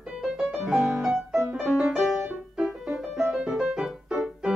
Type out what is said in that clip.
(no speech)